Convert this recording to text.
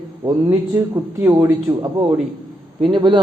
ഒന്നിച്ച് കുത്തി ഓടിച്ചു, അപ്പോൾ ഓടി. പിന്നെ ഇവര്.